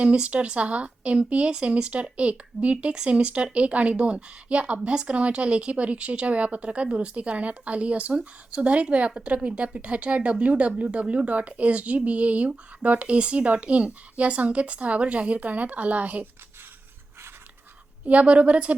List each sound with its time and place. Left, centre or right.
0.0 s speech: right
18.0 s speech: right